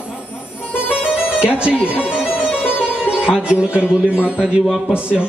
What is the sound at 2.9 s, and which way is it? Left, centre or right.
Music, right.